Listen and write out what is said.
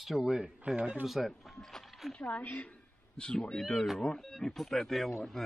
Still there. Here, give us that. You try. This is what you do, right? You put that there like that.